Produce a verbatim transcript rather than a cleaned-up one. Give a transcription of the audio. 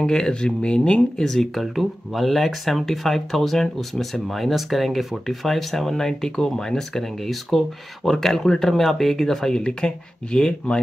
Remaining is equal to one lakh seventy five thousand, उसमें से minus करेंगे forty five seven ninety को, minus करेंगे इसको, और कैलकुलेटर में आप एक ही दफ़ा ये लिखें, ये माइनस।